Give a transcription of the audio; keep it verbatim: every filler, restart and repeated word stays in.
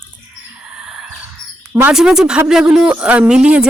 মাঝে মাঝে ভাবনাগুলো মিলিয়ে।